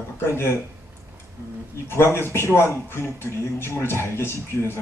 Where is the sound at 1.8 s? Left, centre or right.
Left.